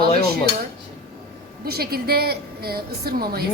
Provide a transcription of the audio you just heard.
Kolay olmaz. Alışıyor. Bu şekilde ısırmamayı.